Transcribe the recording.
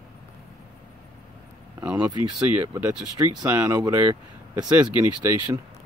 I don't know if you can see it, but that's a street sign over there that says Guiney Station.